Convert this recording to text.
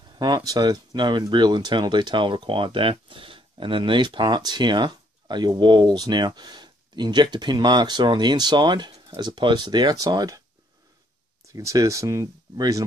Right, so no real internal detail required there. And then these parts here are your walls. Now, the injector pin marks are on the inside as opposed to the outside. So you can see there's some reasonable